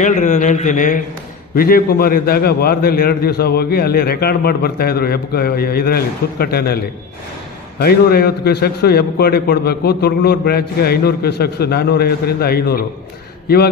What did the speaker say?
ಹೇಳ್ರಿ, ನಾನು ಹೇಳ್ತೀನಿ. ವಿಜಯ್ ಕುಮಾರ್ ಇದ್ದಾಗ ವಾರದಲ್ಲಿ 2 ದಿವಸ ಹೋಗಿ ಅಲ್ಲಿ ರೆಕಾರ್ಡ್ ಮಾಡಿ ಬರ್ತಾಯಿದ್ರು. ಇದರಲ್ಲಿ ಸುತ್ತಕಟ್ಟೆನಲ್ಲಿ 550 ಕ್ಯೂಸೆಕ್ಸು ಹೆಬ್ಬಗೋಡಿ ಕೊಡಬೇಕು. ತುರ್ಗನೂರು ಬ್ರ್ಯಾಂಚ್ಗೆ 500 ಕ್ಯೂಸೆಕ್ಸು, 450ರಿಂದ 500. ಇವಾಗ.